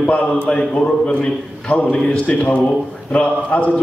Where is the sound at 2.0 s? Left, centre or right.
Left.